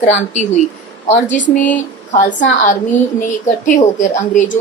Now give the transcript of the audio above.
क्रांति हुई और जिसमें खालसा आर्मी ने इकट्ठे होकर अंग्रेजों।